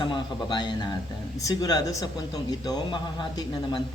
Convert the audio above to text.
Mga kababayan natin. Sigurado sa puntong ito, mahahati na naman.